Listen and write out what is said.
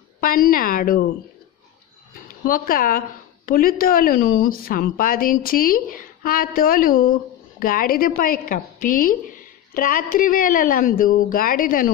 పన్నాడు. ఒక పులితోలును సంపాదించి ఆ తోలు గాడిదపై కప్పి రాత్రివేళలందు గాడిదను.